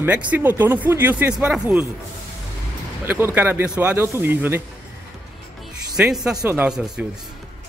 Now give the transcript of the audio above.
Como é que esse motor não fundiu sem esse parafuso? Olha, quando o cara é abençoado é outro nível, né? Sensacional, senhoras e senhores.